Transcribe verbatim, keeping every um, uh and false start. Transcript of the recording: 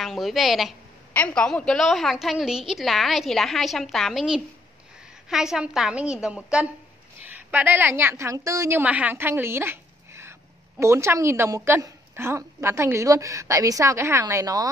Hàng mới về này. Em có một cái lô hàng thanh lý ít lá này thì là hai trăm tám mươi nghìn. hai trăm tám mươi nghìn đồng một cân. Và đây là nhạn tháng tư nhưng mà hàng thanh lý này, bốn trăm nghìn đồng một cân. Đó, bán thanh lý luôn. Tại vì sao cái hàng này nó